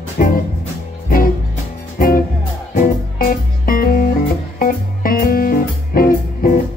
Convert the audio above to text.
(no speech)